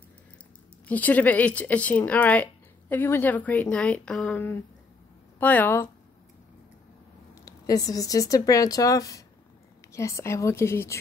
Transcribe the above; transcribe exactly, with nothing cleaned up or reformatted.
You should have been itch itching. All right. Everyone have a great night. Um, bye all. This was just a branch off. Yes, I will give you treats.